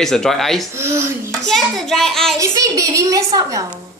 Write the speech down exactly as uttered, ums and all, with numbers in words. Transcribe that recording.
Here's the dry ice. Here's the dry ice. You think baby mess up 了。